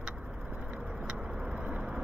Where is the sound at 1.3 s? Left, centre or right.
Centre.